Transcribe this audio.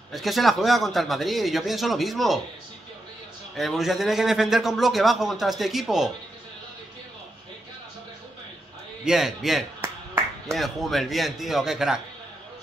Es que se la juega contra el Madrid, yo pienso lo mismo. El Borussia tiene que defender con bloque bajo contra este equipo. Bien, bien. Bien, Hummel, bien, tío, qué crack.